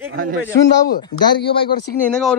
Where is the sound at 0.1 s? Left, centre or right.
Right.